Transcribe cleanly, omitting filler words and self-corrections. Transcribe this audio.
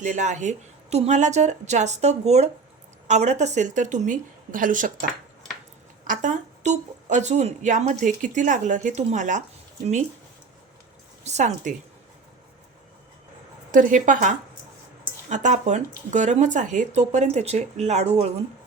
आहे. तुम्हाला जर जास्त गोड आवडत असेल तर तुम्ही घालू शकता. आता तूप अजून यामध्ये किती लागलं हे तुम्हाला मी सांगते. तर हे पहा, आता आपण गरमच आहे तोपर्यंत त्याचे लाडू वळून.